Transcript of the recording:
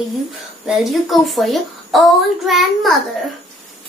You go for your old grandmother.